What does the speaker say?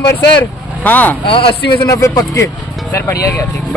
Sir. हाँ। 80 में से 90 पक्के। सर बढ़िया गया।